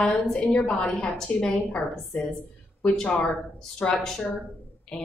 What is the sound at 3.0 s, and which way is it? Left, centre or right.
Speech, left.